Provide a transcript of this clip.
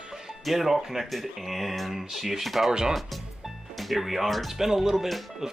Get it all connected and see if she powers on. Here we are. It's been a little bit of